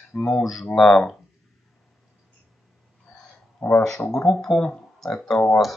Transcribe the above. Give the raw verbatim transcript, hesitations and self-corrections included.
Нужно вашу группу. Это у вас.